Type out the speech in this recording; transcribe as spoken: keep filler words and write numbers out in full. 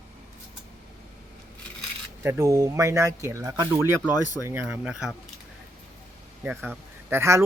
จะดูไม่น่าเกลียดแล้วก็ดูเรียบร้อยสวยงามนะครับ เนี่ยครับ แต่ถ้า